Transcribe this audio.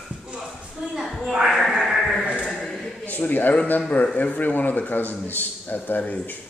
Clean up. Sweetie, I remember every one of the cousins at that age.